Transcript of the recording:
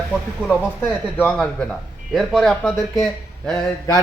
প্রতিকূল অবস্থায় এতে জং আসবে না। এরপরে আপনাদেরকে গাড়ি।